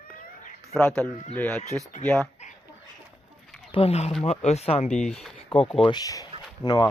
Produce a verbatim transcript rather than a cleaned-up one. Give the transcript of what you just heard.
fratele acestuia. Până la urmă, îs ambii cocoși, nu.